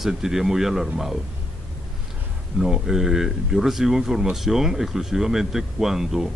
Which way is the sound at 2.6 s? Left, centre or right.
Centre.